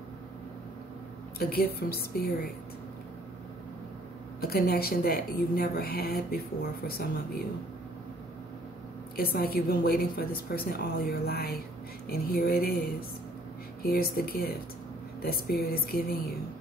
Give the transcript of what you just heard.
A gift from Spirit. A connection that you've never had before for some of you. It's like you've been waiting for this person all your life, and here it is. Here's the gift that Spirit is giving you.